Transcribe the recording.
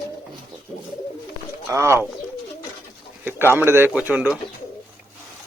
আও, কামড়ে দেয় প্রচণ্ড।